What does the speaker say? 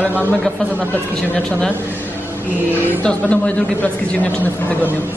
Ale mam mega fazę na placki ziemniaczane i to będą moje drugie placki ziemniaczane w tym tygodniu.